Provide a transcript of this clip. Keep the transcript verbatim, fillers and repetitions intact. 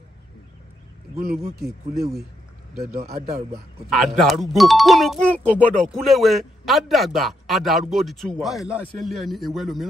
Gúnugún kì í kú léwe, dandan á dàgbà kó tó dára. Àdàrúgbó. Gúnugún kò gbọdọ̀ kúléwe, àdàgbà àdàrúgbó di two one. Báyìí láì ṣe ń lé ẹni èwe ẹlòmíràn.